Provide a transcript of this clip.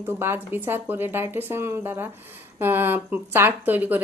বাছ বিচার করে ডায়েটিশিয়ান দ্বারা চার্ট তৈরি করে।